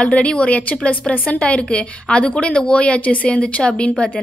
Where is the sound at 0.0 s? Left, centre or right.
Left.